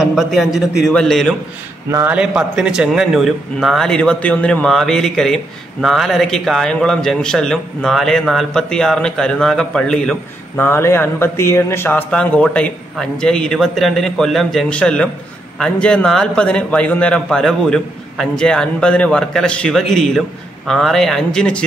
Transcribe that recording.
55-ന് തിരുവല്ലയിലും 4:10-ന് ചെങ്ങന്നൂരും 4:21-ന് മാവേലിക്കരയും 4:30-ക്ക് കായംകുളം ജംഗ്ഷനിലും 4:46-ന് കരുനാഗപ്പള്ളിയിലും 4:57-ന് ശാസ്താംകോട്ടയും 5:22-ന് കൊല്ലം ജംഗ്ഷനിലും 5:40-ന് വൈകുന്നേരം പരവൂരും 5:50-ന് വർക്കല ശിവഗിരിയിലും 6:05-ന്.